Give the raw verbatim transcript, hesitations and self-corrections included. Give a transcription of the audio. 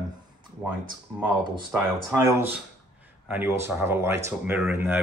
White marble style tiles, and you also have a light up mirror in there.